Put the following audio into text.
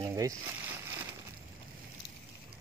Yan guys.